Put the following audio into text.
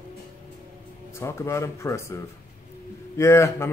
Talk about impressive. Yeah, I